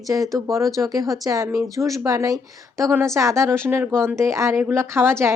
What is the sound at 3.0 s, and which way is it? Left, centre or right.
A woman's voice, right.